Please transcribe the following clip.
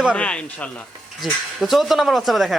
পারবে। হ্যাঁ ইনশাল্লাহ। জি, তো চতুর্থ নম্বর বাচ্চাটা দেখাই।